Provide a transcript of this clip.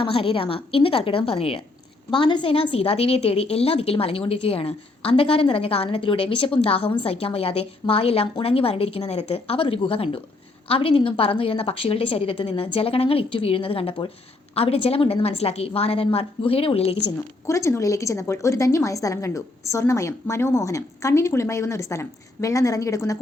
രാമ ഹരേ രാമ. ഇന്ന് കർക്കിടകം 17. വാനരസേന സീതാദേവിയെ തേടി എല്ലാ ദിക്കിലും അലഞ്ഞുകൊണ്ടിരിക്കുകയാണ്. അന്ധകാരം നിറഞ്ഞ കാനനത്തിലൂടെ വിശപ്പും ദാഹവും സഹിക്കാൻ വയ്യാതെ വായെല്ലാം ഉണങ്ങി വരണ്ടിരിക്കുന്ന നേരത്ത് അവർ ഒരു ഗുഹ കണ്ടു. അവിടെ നിന്നും പറന്നുയരുന്ന പക്ഷികളുടെ ശരീരത്ത് നിന്ന് ജലകണങ്ങൾ ഇറ്റു വീഴുന്നത് കണ്ടപ്പോൾ അവിടെ ജലമുണ്ടെന്ന് മനസ്സിലാക്കി വാനരന്മാർ ഗുഹയുടെ ഉള്ളിലേക്ക് ചെന്നു. കുറച്ചൊന്നുള്ളിലേക്ക് ചെന്നപ്പോൾ ഒരു ധന്യമായ സ്ഥലം കണ്ടു. സ്വർണ്ണമയം, മനോമോഹനം, കണ്ണിന് കുളിർമയേകുന്ന ഒരു സ്ഥലം. വെള്ളം നിറഞ്ഞു കിടക്കുന്ന.